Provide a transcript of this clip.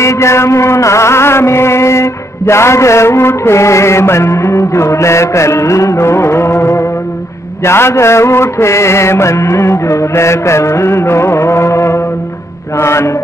जमुना में जाग उठे मंजुल कल्लोल, जाग उठे मंजुल कल्लोल। प्राण।